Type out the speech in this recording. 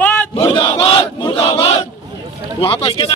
मुर्दाबाद मुर्दाबाद। वहाँ पर।